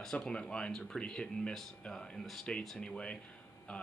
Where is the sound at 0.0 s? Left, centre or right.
Centre.